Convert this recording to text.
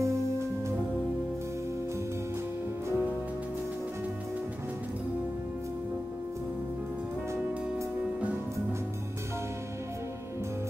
(no speech)